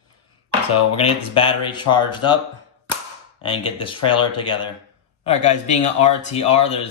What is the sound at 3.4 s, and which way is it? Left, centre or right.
Speech, centre.